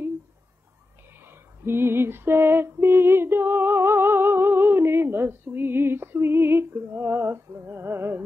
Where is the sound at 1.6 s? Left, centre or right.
Right.